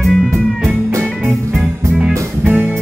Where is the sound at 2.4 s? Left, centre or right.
Right.